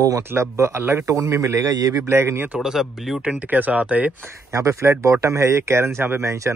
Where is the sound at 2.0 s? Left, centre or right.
Right.